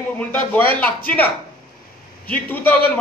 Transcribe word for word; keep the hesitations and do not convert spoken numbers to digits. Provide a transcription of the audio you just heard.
म्हणटा गोंयान लागची ना जी टू थावजंड.